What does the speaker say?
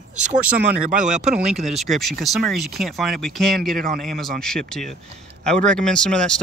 Squirt some under here. By the way, I'll put a link in the description because some areas you can't find it, but you can get it on Amazon shipped to you. I would recommend some of that stuff.